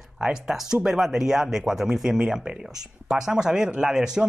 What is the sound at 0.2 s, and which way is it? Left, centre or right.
Speech, centre.